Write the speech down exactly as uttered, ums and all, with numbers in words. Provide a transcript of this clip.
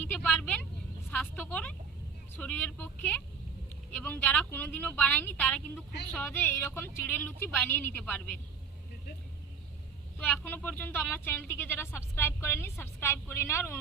নিতে পারবেন, স্বাস্থ্যকর শরীরের পক্ষে। এবং যারা কোনোদিনও বানায়নি তারা কিন্তু খুব সহজে এরকম চিড়ের লুচি বানিয়ে নিতে পারবেন। তো এখনও পর্যন্ত আমার চ্যানেলটিকে যারা সাবস্ক্রাইব করেনি, সাবস্ক্রাইব করে নেওয়ার।